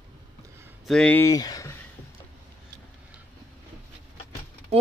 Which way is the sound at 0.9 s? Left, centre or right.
Centre.